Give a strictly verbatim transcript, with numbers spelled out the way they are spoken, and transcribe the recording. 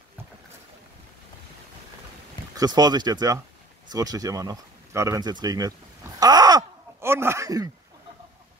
Chris, Vorsicht jetzt, ja? Es rutscht dich immer noch. Gerade wenn es jetzt regnet. Ah! Oh nein!